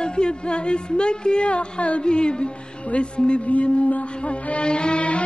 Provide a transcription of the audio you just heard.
بيبقى اسمك يا حبيبي واسمي بينمحى.